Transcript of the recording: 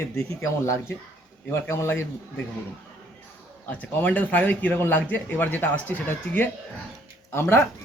দেখি কেমন লাগছে। এবার কেমন লাগছে দেখে বলুন। আচ্ছা, কমেন্টে থাকবে কীরকম লাগছে। এবার যেটা আসছে সেটা হচ্ছে গিয়ে আমরা।